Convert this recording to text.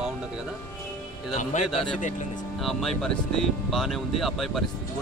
బాగుండదు కదా. ఏదైనా ఉంటే అమ్మాయి పరిస్థితి బాగానే ఉంది, అబ్బాయి పరిస్థితి.